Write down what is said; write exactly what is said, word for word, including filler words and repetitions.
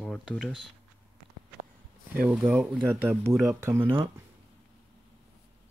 Forward through this. Here we go. We got that boot up coming up.